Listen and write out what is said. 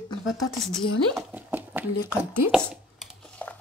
البطاطس ديالي اللي قديت.